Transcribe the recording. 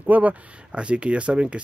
Cueva. Así que ya saben que